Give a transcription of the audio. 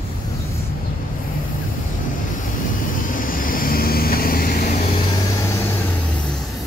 (no speech)